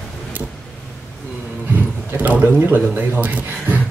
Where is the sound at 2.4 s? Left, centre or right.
Right.